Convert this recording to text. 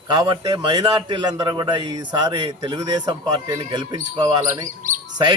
కాబట్టి మైనార్టీలందరూ కూడా ఈసారి తెలుగుదేశం పార్టీని గెలిపించుకోవాలని.